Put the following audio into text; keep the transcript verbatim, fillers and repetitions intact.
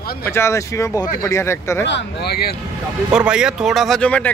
पचास H P में बहुत ही बढ़िया ट्रैक्टर है। और भैया थोड़ा सा जो मैं।